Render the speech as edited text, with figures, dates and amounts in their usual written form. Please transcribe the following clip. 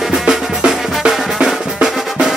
(no speech)